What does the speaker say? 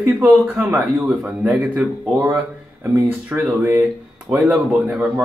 People come at you with a negative aura, I mean, straight away. What I love about network